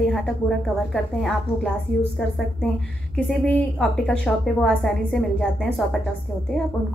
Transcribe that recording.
यहाँ तक पूरा कवर करते हैं। आप वो ग्लास यूज़ कर सकते हैं, किसी भी ऑप्टिकल शॉप पे वो आसानी से मिल जाते हैं, 150 के होते हैं, आप उनको।